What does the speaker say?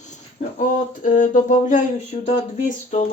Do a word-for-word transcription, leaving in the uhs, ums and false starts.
От, е, добавляю сюди дві столові.